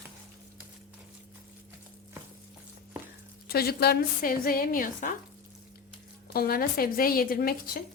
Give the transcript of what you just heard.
Çocuklarınız sebze yemiyorsa onlara sebze yedirmek için.